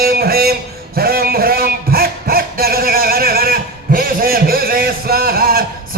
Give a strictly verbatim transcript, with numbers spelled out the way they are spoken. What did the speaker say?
హ్రీం హ్రీం హ్రూం హ్రూం ఫట్ ఫట్ దగ దగ గణ గణ భీషే భీషే స్వాహ.